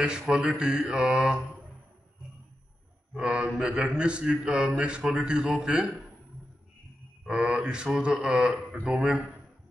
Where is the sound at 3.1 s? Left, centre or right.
Centre.